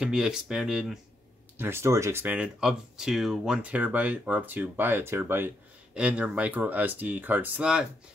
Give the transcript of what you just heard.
Can be expanded, their storage expanded up to 1 terabyte or up to by a terabyte in their micro SD card slot.